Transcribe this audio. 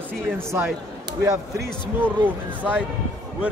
See inside, we have three small rooms inside.